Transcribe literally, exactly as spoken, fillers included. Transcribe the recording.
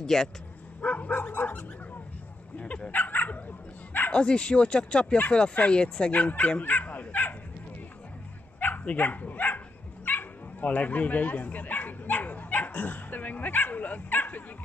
Egyet. Az is jó, csak csapja föl a fejét, szegénykém. Igen. A legvége, igen. Te meg megszólalsz most, hogy igen.